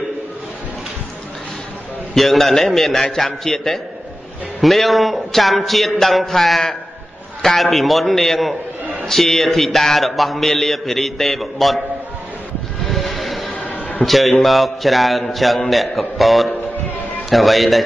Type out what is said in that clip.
យើងនៅនេះមានណាចាំជាតិទេ? នាងចាំជាតិដឹងថាកាលពីមុននាងជាធីតារបស់មាលាភិរីទេវបុត្រ អញ្ជើញមកច្រើនអញ្ចឹងអ្នកកពតអ្វីដែល